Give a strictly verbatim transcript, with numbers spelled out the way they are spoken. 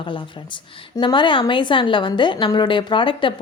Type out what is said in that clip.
ஆகலாம் ஃப்ரெண்ட்ஸ். இந்த மாதிரி அமேசானில் வந்து நம்மளுடைய ப்ராடக்டை.